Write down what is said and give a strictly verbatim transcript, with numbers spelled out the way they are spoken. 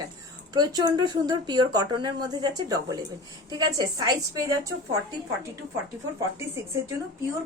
প্রচন্ড সুন্দর পিওর কটনের মধ্যে যাচ্ছে, ডবল লেভেল, ঠিক আছে? সাইজ পেয়ে যাচ্ছ forty, forty two, forty four, forty six এর জন্য পিওর।